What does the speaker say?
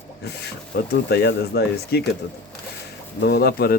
Отут, а я не знаю, скільки тут. Но вона перед.